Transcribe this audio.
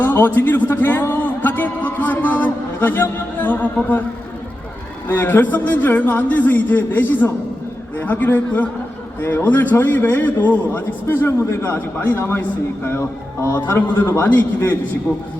뒷일을 부탁해. 갈게. 안녕. 빠빠이. 네, 결성된 지 얼마 안 돼서 이제 넷이서 하기로 했고요. 네, 오늘 저희 외에도 아직 스페셜 무대가 아직 많이 남아 있으니까요. 다른 무대도 많이 기대해 주시고.